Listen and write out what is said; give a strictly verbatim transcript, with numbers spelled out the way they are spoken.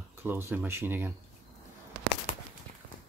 Close the machine again.